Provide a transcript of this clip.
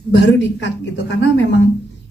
Baru di-cut gitu, karena memang.